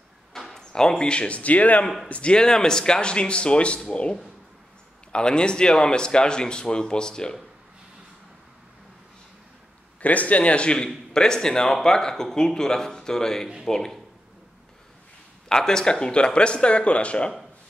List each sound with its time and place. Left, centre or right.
0.3 s a sound: centre
0.6 s speech: centre
1.4 s a man's voice: left
2.3 s speech: centre
5.1 s speech: left
10.0 s a man's voice: left; by 13.9 s centre
15.4 s speech: centre; by 17.3 s left